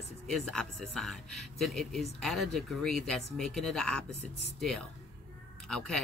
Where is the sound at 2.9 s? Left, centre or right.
Right.